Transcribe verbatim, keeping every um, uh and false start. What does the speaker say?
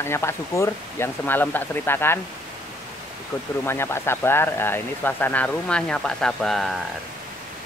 Anaknya Pak Syukur yang semalam tak ceritakan ikut ke rumahnya Pak Sabar. Nah, ini suasana rumahnya Pak Sabar.